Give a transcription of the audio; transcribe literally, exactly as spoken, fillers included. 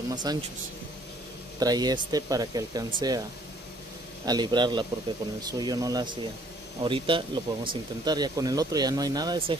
Más anchos. Trae este para que alcance a, a librarla, porque con el suyo no la hacía. Ahorita lo podemos intentar, ya con el otro ya no hay nada. Ese.